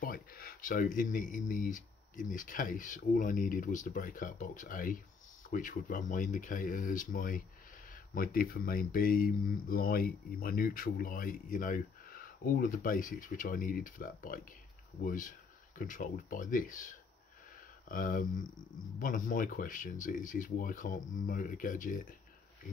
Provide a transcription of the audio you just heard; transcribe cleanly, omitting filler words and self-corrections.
Bike. So in this case, all I needed was the breakout box A, which would run my indicators, my dip and main beam light, my neutral light, you know, all of the basics which I needed for that bike was controlled by this. One of my questions is why can't Motogadget